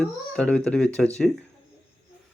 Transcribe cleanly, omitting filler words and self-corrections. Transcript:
தடவி தடவி வச்சாச்சு.